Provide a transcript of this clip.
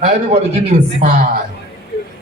Now everybody give me a smile.